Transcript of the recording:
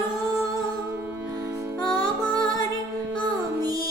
আমার আমি।